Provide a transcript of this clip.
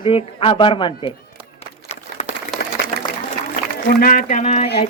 हार्दिक आभार मानते. पुन्हा त्यांना.